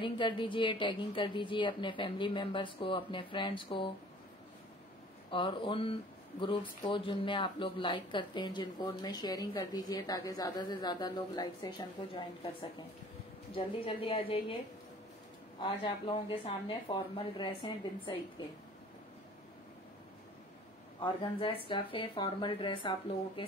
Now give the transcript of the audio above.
कर दीजिए, टैगिंग कर दीजिए अपने फैमिली मेम्बर्स को, अपने फ्रेंड्स को और उन ग्रुप्स को जिनमें आप लोग लाइक करते हैं जिनको, उनमें शेयरिंग कर दीजिए ताकि ज़्यादा से ज़्यादा लोग लाइव सेशन को ज्वाइन कर सकें। जल्दी जल्दी आ जाइए। आज आप लोगों के सामने फॉर्मल ड्रेस हैं बिन सईद के, ऑर्गेन्जा स्टफ है, फॉर्मल ड्रेस आप लोगों के।